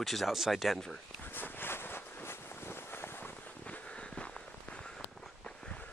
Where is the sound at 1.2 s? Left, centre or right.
Left.